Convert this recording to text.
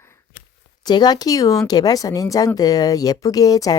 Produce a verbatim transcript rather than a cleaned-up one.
제가 키운 개발 선인장들 예쁘게 잘